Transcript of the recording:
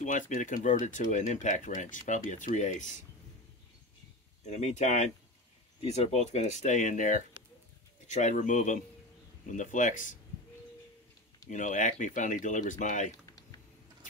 He wants me to convert it to an impact wrench, probably a 3/8. In the meantime, these are both going to stay in there to try to remove them when the flex, you know, Acme finally delivers my.